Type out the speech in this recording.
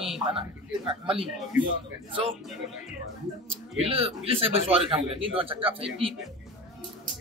Tak nak, kita nak kembali. So bila saya bersuarakan benda ni, diorang cakap saya deep.